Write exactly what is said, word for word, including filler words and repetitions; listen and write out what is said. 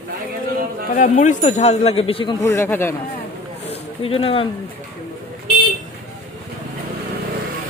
মরিচ তো ঝাঁজ লাগে, বেশিক্ষণ ধরে রাখা যায় না, ওই জন্য।